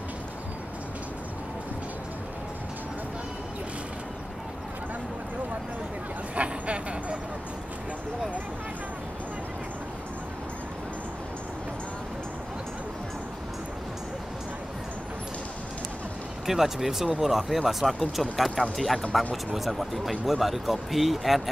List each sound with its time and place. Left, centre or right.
6.3 s a sound: right
16.4 s speech: centre
18.6 s speech: right
19.1 s speech: centre